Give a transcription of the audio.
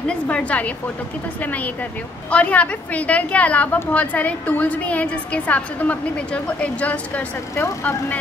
बढ़ जा रही है फोटो की, तो इसलिए मैं ये कर रही हूँ। और यहाँ पे फिल्टर के अलावा बहुत सारे टूल्स भी हैं जिसके हिसाब से तुम अपनी पिक्चर को एडजस्ट कर सकते हो। अब मैं